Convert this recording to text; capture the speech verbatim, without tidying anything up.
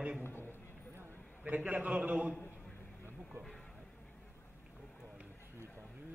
Rendez-vous compte. Près de quatre heures de route. Un beau corps. Ouais. Beau corps, le fil est tendu.